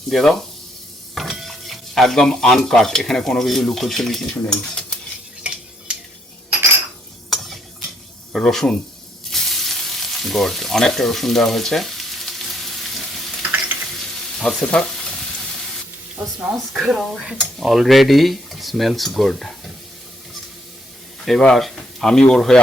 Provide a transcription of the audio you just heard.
দিয়ে দাও, একদম আনকাট, এখানে কোনো কিছু লুকোচুরি কিছু নেই। রসুন, গুড, অনেকটা রসুন দেওয়া হয়েছে। ভাজতে থাক। Oh, smells good already. Already smells good. এবার আমি ওর হয়ে।